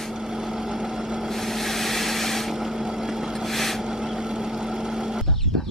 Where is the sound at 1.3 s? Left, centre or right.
Centre.